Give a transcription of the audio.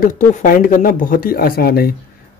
तो फाइंड करना बहुत ही आसान है।